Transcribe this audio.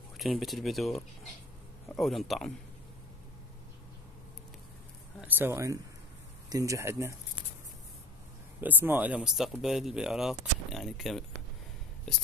وتنبت البذور عود طعم، سواء تنجح عندنا، بس ما لها مستقبل بالعراق يعني.